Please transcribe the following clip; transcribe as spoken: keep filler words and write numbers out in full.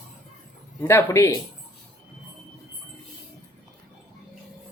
இந்தா புடி.